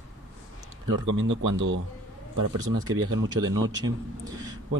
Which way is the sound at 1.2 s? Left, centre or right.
Right.